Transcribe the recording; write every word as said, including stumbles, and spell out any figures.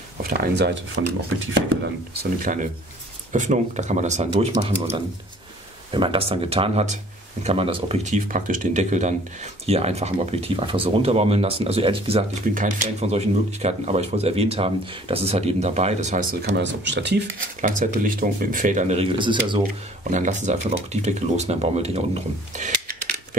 Auf der einen Seite von dem Objektivdeckel dann so eine kleine Öffnung, da kann man das dann durchmachen und dann, wenn man das dann getan hat, dann kann man das Objektiv praktisch den Deckel dann hier einfach am Objektiv einfach so runterbaumeln lassen. Also ehrlich gesagt, ich bin kein Fan von solchen Möglichkeiten, aber ich wollte es erwähnt haben, das ist halt eben dabei. Das heißt, da kann man das auf dem Stativ, Langzeitbelichtung, mit dem Fader in der Regel ist es ja so, und dann lassen Sie einfach den Objektivdeckel los und dann baumelt der hier unten rum.